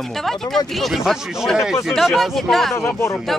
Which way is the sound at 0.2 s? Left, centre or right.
Centre.